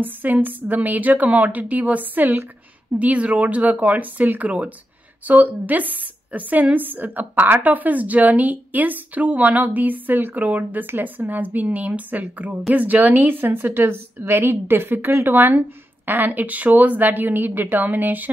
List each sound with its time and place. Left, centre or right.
0.0 s a woman's voice: right